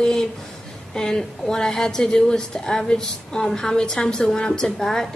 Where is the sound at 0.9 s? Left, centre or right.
Centre.